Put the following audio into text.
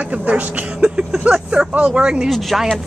Of their skin, like they're all wearing these giant